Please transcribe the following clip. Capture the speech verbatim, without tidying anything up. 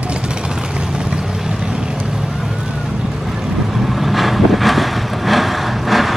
(no speech)